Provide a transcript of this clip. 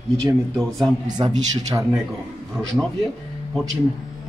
Jedziemy do zamku Zawiszy Czarnego w Rożnowie, po czym